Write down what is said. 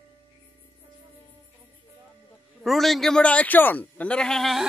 Rolling camera action.